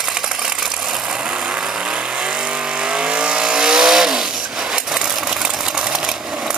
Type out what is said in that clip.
(no speech)